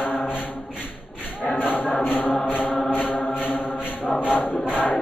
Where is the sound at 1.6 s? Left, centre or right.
Centre.